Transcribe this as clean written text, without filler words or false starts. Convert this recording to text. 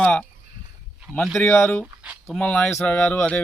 మంత్రి గారు తుమ్మల నాగేశ్వరరావు గారు, అదే.